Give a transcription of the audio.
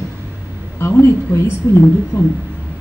A onaj tko je ispunjen duhom,